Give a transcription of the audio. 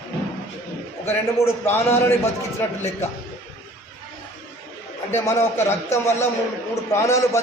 ఒక 2-3 ప్రాణాలని బతికించినట్టు లెక్క. అంటే మన ఒక రక్తం వల్ల మూడు ప్రాణాలు.